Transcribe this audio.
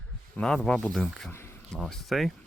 На два будинки. На ось цей.